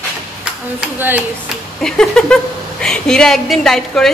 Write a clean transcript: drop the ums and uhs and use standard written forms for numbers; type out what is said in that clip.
আমি শুকায় গেছি। হীরা একদিন ডায়েট করে।